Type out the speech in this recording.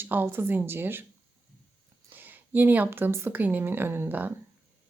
6 zincir. Yeni yaptığım sık iğnemin önünden.